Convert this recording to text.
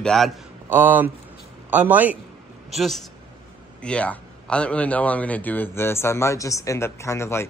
Bad. I might just, yeah, I don't really know what I'm going to do with this. I might just end up kind of like